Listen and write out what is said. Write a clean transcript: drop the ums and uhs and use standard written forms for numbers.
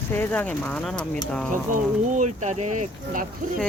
세 장에 10,000원 합니다. 저거 5월 달에 나.